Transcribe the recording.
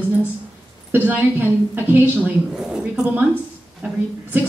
Business. The designer can occasionally, every couple months, every 6